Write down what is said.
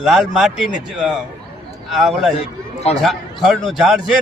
લાલ માટીને આ ઓલા ખડનું ઝાડ છે.